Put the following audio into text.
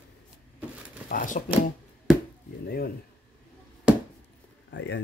Pasok mo. Yan na yun. Ayan.